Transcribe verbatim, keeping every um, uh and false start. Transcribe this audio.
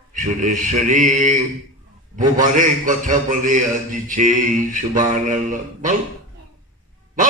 সুরেশ্বরী বোবারে কথা বলে দিছে। সুবহানাল্লাহ। বল।